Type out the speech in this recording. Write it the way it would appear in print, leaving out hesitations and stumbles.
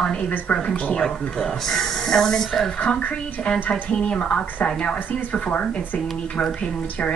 On Ava's broken heel. Like this. Elements of concrete and titanium oxide. Now, I've seen this before. It's a unique road paving material.